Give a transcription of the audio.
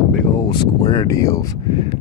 Big old square deals.